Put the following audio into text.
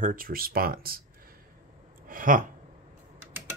Hertz response. Huh.